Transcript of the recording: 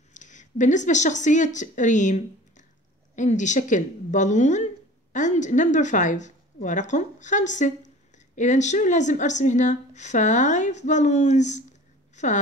بالنسبة لشخصية ريم، عندي شكل balloon and number 5 ورقم 5. إذا شنو لازم أرسم هنا؟ 5 balloons.